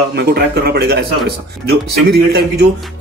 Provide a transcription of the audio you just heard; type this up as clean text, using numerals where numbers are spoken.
मेरे को ट्रैक करना पड़ेगा, ऐसा वैसा। जो semi real time की जो